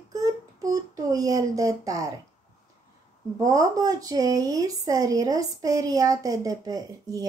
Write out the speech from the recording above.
Cât putu el de tare. Boboceii săriră speriate de pe